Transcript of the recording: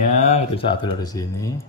Kita bisa atur dari sini.